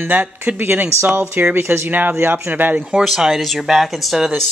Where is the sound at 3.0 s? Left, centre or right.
Centre.